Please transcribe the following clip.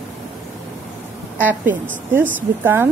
Appends. This